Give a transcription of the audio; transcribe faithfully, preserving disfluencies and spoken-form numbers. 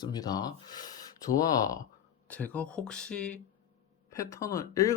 습니다. 좋아. 제가 혹시 패턴을 읽